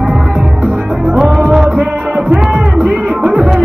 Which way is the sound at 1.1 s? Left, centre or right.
Centre.